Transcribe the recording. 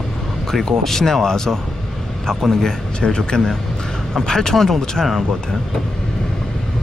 그리고 시내 와서 바꾸는 게 제일 좋겠네요. 한 8,000원 정도 차이 나는 것 같아요.